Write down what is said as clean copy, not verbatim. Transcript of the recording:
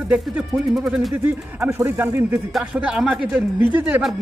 দেখতেছি, ফুল ইনফরমেশন নিতেছি, আমি সঠিক জানকারি নিতেছি। তার সাথে আমাকে যে নিজে যে এবার।